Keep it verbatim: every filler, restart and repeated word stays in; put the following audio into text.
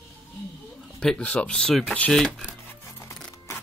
Picked this up super cheap.